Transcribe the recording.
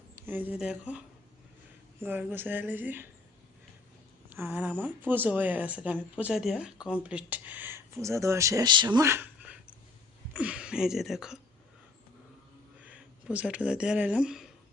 এই যে দেখো ঘর গুছাই লেছি, আর আমার পুজো হয়ে গেছে, আমি পূজা দেওয়া কমপ্লিট, পূজা দেওয়া শেষ আমার। এই যে দেখো পূজা টুজা দিয়ে এলাম।